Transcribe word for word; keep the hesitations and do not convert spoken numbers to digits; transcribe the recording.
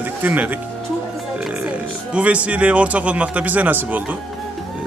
Dinledik. Ee, bu vesileye ortak olmak da bize nasip oldu.